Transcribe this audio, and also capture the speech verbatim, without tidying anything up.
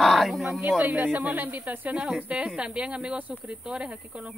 Ay, mi amor, y le hacemos la invitación a ustedes también, amigos suscriptores, aquí con los